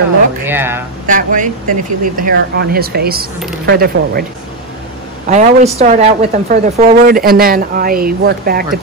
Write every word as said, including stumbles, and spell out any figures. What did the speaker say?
Oh, Look yeah. that way than if you leave the hair on his face mm-hmm. further forward. I always start out with them further forward and then I work back. Work.